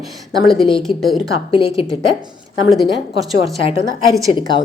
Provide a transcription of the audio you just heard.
നമ്മളിതിലേക്കിട്ട് ഒരു കപ്പിലേക്ക് ഇട്ടിട്ട് നമ്മളിതിനെ കുറച്ച് കുറച്ചായിട്ടൊന്ന് അരിച്ചെടുക്കാം.